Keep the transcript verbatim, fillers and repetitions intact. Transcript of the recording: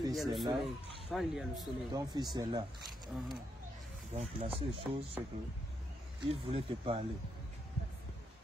Il y a le Fils est là. Soleil. Quand il y a le soleil. Ton fils est là. Uh-huh. Donc la seule chose, c'est que il voulait te parler.